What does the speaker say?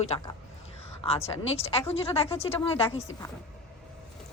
টাকা। আচ্ছা, নেক্সট এখন যেটা দেখাচ্ছি এটা মনে হয় দেখাইছি ভালো।